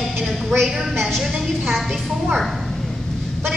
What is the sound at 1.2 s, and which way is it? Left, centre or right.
Speech, centre.